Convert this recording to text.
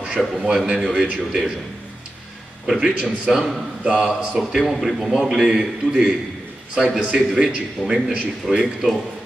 Še po mojem mnenju večjo težo. Prepričan sem, da so k temu pripomogli tudi vsaj 10 večjih, pomembnejših projektov.